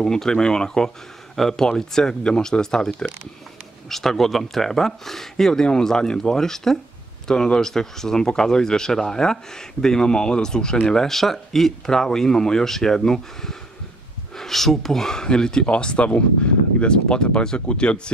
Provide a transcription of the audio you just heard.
Unutra imaju onako police gde možete da stavite šta god vam treba. I ovde imamo zadnje dvorište. To je ono dvorište što sam pokazao iz vešeraja, gde imamo ovo za sušenje veša i pravo imamo još jednu šupu ili ti ostavu gde smo potrpali sve kutije od